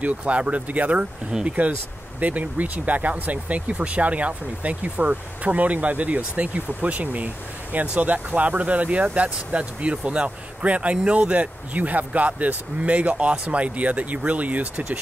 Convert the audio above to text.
Do a collaborative together because they've been reaching back out and saying, thank you for shouting out for me. Thank you for promoting my videos. Thank you for pushing me. And so that collaborative idea, that's beautiful. Now, Grant, I know that you have got this mega awesome idea that you really use to just